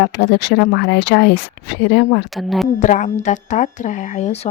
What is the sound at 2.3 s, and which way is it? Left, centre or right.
Speech, centre.